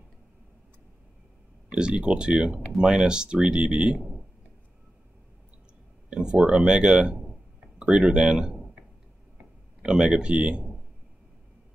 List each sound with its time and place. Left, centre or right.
1.7 s speech: centre
6.0 s speech: centre